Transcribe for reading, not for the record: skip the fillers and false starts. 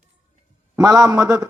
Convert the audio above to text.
मला मदत.